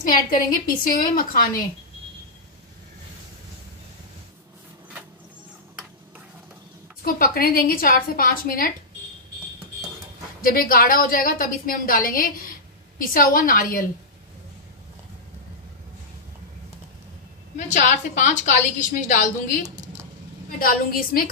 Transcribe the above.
इसमें ऐड करेंगे पिसे हुए मखाने। इसको पकने देंगे 4 से 5 मिनट। जब ये गाढ़ा हो जाएगा तब इसमें हम डालेंगे पिसा हुआ नारियल। मैं 4 से 5 काली किशमिश डाल दूंगी। मैं डालूंगी इसमें।